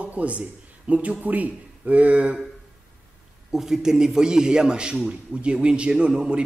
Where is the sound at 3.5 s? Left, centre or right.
Centre.